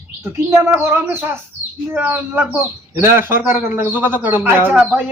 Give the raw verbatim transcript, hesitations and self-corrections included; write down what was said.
তো কিনা না করো, আপনি শ্বাস লাগবো। এটা সরকারের লগে যোগাযোগ করেন আপনি। আচ্ছা ভাই।